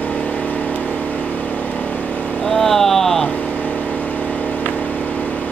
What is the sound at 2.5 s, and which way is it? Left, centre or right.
Vehicle, centre.